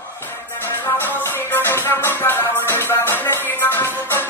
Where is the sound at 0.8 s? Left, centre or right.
Left.